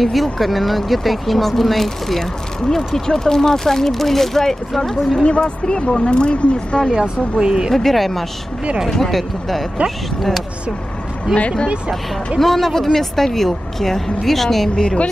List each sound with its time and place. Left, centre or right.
0.0 s speech: centre
5.2 s speech: left
7.0 s speech: centre
7.7 s speech: centre
12.4 s speech: centre